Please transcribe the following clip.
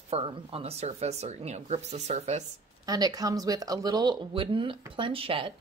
firm on the surface, or, you know, grips the surface. And it comes with a little wooden planchette.